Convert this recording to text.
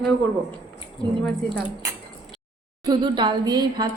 করবো চিংড়ি মাছ দিয়ে ডাল, শুধু ডাল দিয়েই ভাত।